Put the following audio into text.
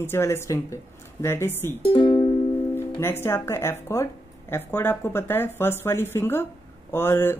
नीचे वाले स्ट्रिंग पे, that is C. Next है आपका F chord. F chord आपको पता है फर्स्ट वाली फिंगर और